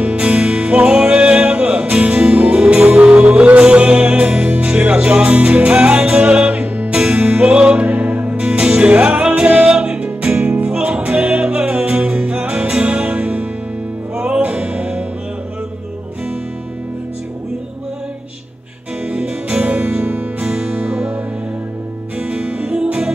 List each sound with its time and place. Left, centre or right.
0.0 s music: right
19.0 s music: right
22.3 s music: right